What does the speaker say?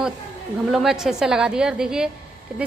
गमलों में अच्छे से लगा दिया। और देखिए कितनी।